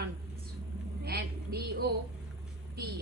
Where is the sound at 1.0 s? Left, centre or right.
Right.